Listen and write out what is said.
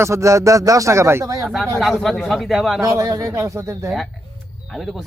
দাস না ভাই। আচ্ছা, আমি কাগজপাতি সবই দেখাবো। না ভাই, আগে কাগজপত্র দেন। আমি তো।